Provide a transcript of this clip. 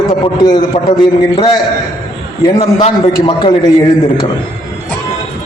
பட்டது என்கின்ற எண்ணம் தான் இன்றைக்கு மக்களிடையே எழுந்திருக்கிறது.